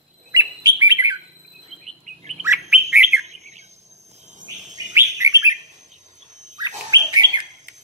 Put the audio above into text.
(no speech)